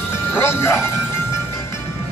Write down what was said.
Ronya.